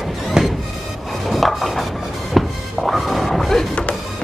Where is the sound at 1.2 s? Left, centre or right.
Centre.